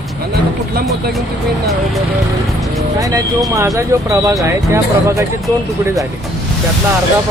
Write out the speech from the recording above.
आणि आता कुठला मुद्दा घेऊन तुम्ही उमेदवार? नाही, जो माझा जो प्रभाग आहे त्या प्रभागाचे दोन तुकडे झाले. त्यातला अर्धा.